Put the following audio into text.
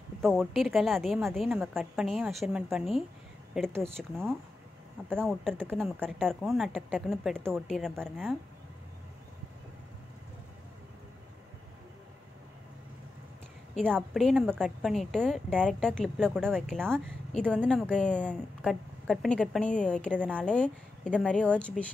இப்போ ஒட்டியிருக்கல அதே மாதிரி நம்ம கட் பண்ணி மெஷர்மெண்ட் பண்ணி எடுத்து வச்சுக்கணும். அப்போ தான் ஒட்டுறதுக்கு நம்ம கரெக்டாக இருக்கும். நான் டக் டக்குன்னு இப்போ எடுத்து ஒட்டிடுறேன் பாருங்கள். இதை அப்படியே நம்ம கட் பண்ணிவிட்டு டைரெக்டாக கிளிப்பில் கூட வைக்கலாம். இது வந்து நமக்கு கட் பண்ணி வைக்கிறதுனால இதை மாதிரி ஓஹெச்பி.